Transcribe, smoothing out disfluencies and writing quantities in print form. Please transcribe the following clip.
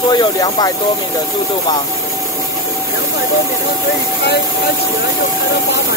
说有200多米的速度吗？ 200多米，它可以开起来就开到800。